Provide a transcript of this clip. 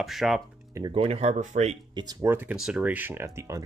Shop and you're going to Harbor Freight, it's worth a consideration at the under.